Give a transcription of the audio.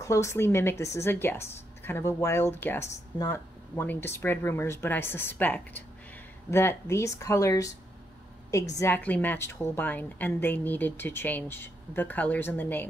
Closely mimic, this is a guess, kind of a wild guess, not wanting to spread rumors, but I suspect that these colors exactly matched Holbein and they needed to change the colors and the name.